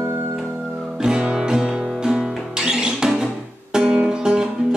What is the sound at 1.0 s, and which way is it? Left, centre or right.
Music, centre.